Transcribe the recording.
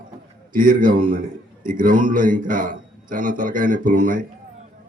క్లియర్గా ఉందని. ఈ గ్రౌండ్లో ఇంకా చాలా తలకాయ నొప్పులు ఉన్నాయి.